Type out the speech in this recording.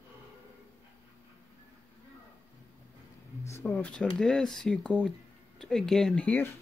So after this you go again here.